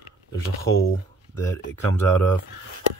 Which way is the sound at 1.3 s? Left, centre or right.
Centre.